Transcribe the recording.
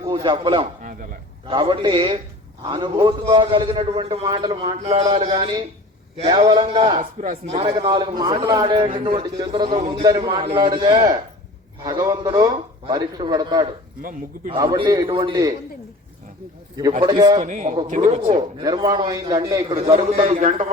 చెప్పలేం. కాబట్టి అనుభూతితో కలిగినటువంటి మాటలు మాట్లాడాలి గాని కేవలంగా మనకు నాలుగు మాటలు ఆడేటటువంటి చతురత ఉందని మాట్లాడితే భగవంతుడు పరీక్ష పెడతాడు. కాబట్టి ఇటువంటి ఇప్పటికే ఒక గ్రూపు నిర్మాణం అయిందంటే ఇక్కడ జరుగుతున్న జంట.